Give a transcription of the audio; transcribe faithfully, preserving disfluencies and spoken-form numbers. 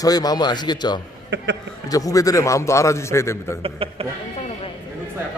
저의 마음은 아시겠죠? 이제 후배들의 마음도 알아주셔야 됩니다. 영상으로 봐야지.